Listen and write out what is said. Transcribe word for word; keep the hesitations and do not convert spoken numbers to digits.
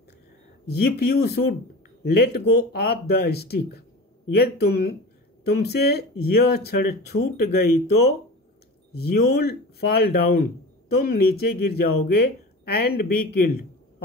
If you should let go of the stick, यदि तुम तुमसे यह छड़ छूट गई तो you'll fall down, तुम नीचे गिर जाओगे, and be killed.